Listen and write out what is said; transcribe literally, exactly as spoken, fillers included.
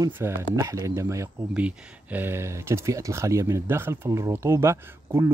فالنحل عندما يقوم بتدفئة الخلية من الداخل فالرطوبة كل.